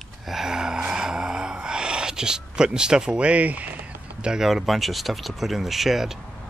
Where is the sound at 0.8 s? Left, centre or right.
Centre; by 3.9 s right.